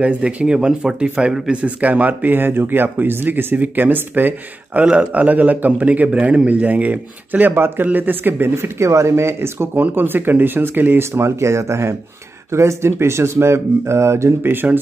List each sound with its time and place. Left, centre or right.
0.0 s speech: right
1.5 s speech: right
3.5 s speech: right
7.5 s speech: right
9.8 s speech: right
11.1 s speech: right
14.4 s speech: right